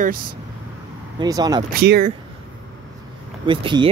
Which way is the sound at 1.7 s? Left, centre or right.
Right.